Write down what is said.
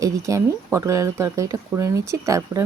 এদিকে আমি পটল আলুর তরকারিটা করে নিচ্ছি, তারপরে।